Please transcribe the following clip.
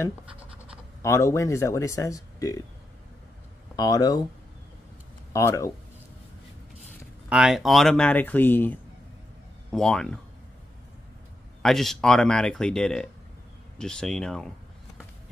Auto win, is that what it says? Dude. Auto. Auto. I automatically won. I just automatically did it. Just so you know.